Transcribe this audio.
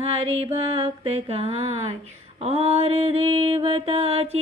हरि भक्त कहाय। और देवता।